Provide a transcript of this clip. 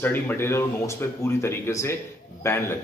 Study material और notes पे पूरी तरीके से बैन लग।